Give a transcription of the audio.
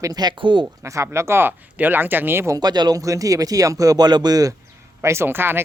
เป็นแพ็คคู่นะครับ แล้วก็เดี๋ยวหลังจากนี้ผมก็จะลงพื้นที่ไปที่อำเภอบรบือ ไปส่งคาดให้